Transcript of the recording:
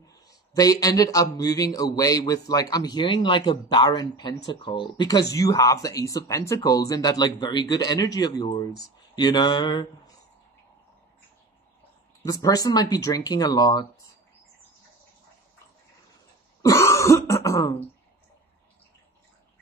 They ended up moving away with, like, I'm hearing like a barren pentacle, because you have the Ace of Pentacles and that like very good energy of yours, you know? This person might be drinking a lot.